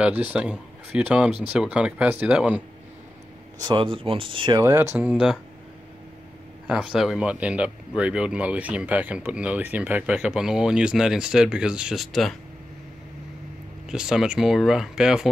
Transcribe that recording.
This thing a few times and see what kind of capacity that one decides it wants to shell out, and after that we might end up rebuilding my lithium pack and putting the lithium pack back up on the wall and using that instead, because it's just so much more powerful.